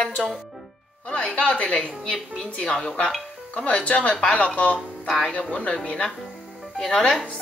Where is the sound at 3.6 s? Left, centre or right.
Left.